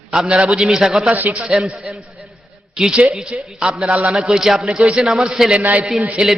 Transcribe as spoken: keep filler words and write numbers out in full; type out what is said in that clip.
আপনারা বুঝি মিছা কথা শিখছেন? কিসে আপনার আল্লাহ না কইছে, আপনি কইছেন আমার ছেলে নাই, তিন ছেলে।